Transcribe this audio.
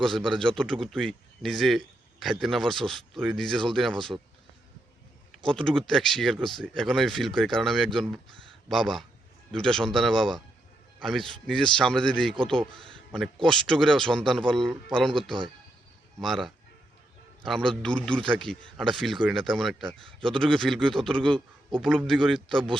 করছে, মানে যতটুকু তুই নিজে খাইতে না পারছস, তুই নিজে চলতে না পারছস, কতটুকু ত্যাগ স্বীকার করছে। এখন আমি ফিল করি, কারণ আমি একজন বাবা, দুইটা সন্তানের বাবা। আমি নিজের সামনে দিয়ে দেখি কত মানে কষ্ট করে সন্তান পালন করতে হয় মারা। আর আমরা দূর দূর থাকি, আমরা ফিল করি না তেমন একটা। যতটুকু ফিল করি ততটুকু উপলব্ধি করি তা।